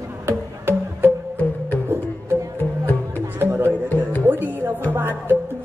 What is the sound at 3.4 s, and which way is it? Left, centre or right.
Music, right.